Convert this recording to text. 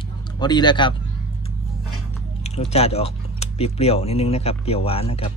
พอดีเลยครับ รสชาติจะออกเปรี้ยวๆนิดนึงนะครับ เปรี้ยวหวานนะครับ